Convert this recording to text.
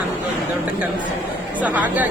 ನನಗೊಂದು ದೊಡ್ಡ ಕನಸು. ಸೊ ಹಾಗಾಗಿ.